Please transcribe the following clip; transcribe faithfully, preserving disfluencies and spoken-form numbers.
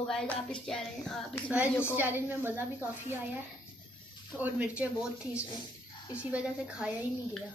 Guys आप इस challenge आप इस वीडियो को चैलेंज में मज़ा भी काफ़ी आया है और मिर्चें बहुत थी इसमें, इसी वजह से खाया ही नहीं गया।